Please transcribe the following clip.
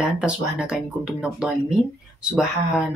Anta subhanaka inni kuntu minadh dhalimin. Subhana.